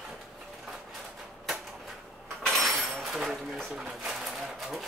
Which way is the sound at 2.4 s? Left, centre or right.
Centre.